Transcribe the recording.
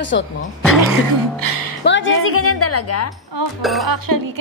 Suot mo? Mga Gen Z, ganyan talaga? Opo, actually,